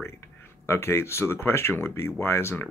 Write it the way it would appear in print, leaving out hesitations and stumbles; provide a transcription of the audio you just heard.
Okay, so the question would be, why isn't it